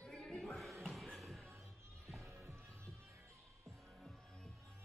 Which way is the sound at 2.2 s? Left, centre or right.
Right.